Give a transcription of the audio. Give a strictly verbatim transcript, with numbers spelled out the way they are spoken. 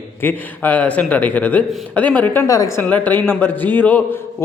சென்றடைகிறது. அதே மாதிரி ரிட்டர்ன் டைரக்ஷனில் train number zero.